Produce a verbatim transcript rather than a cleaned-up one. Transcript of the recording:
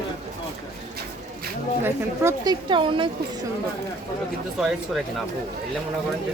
দেখেন, প্রত্যেকটা ওড়নাই খুব সুন্দর। এগুলো কিন্তু চয়েস করে কিনা আপু, এলে মনে করেন যে।